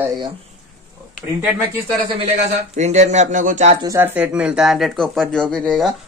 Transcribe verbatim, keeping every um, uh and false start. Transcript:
आएगा। प्रिंटेड में किस तरह से मिलेगा सर? प्रिंटेड में अपने को चार सौ साठ सेट मिलता है, हंड्रेड के ऊपर जो भी रहेगा।